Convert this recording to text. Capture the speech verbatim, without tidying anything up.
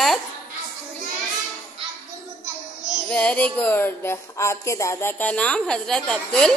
Very good. आपके दादा का नाम हजरत अब्दुल।